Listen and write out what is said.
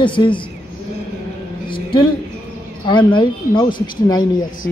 This is still, I am now 69 years.